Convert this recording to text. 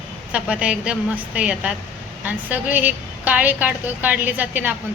चपात्या एकदम मस्त येतात आणि सगळी ही काळी काढली जाते ना आपण.